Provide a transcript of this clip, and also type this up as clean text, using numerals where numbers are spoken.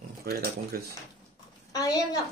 Korek lah bungkus. Ayam nak.